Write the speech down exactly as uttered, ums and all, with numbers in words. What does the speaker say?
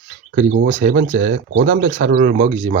그리고 세 번째, 고단백 사료를 먹이지